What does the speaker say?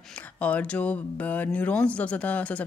और जो न्यूरॉन्स सबसे ज़्यादा।